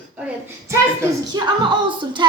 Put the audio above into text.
Oraya. Ters gözüküyor ama olsun. Ters.